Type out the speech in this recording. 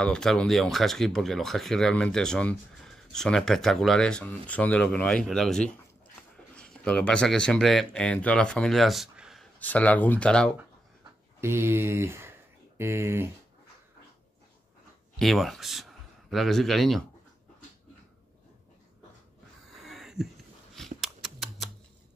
Adoptar un día un husky, porque los huskies realmente son espectaculares, son de lo que no hay, ¿verdad que sí? Lo que pasa es que siempre en todas las familias sale algún tarao y bueno, pues, ¿verdad que sí, cariño?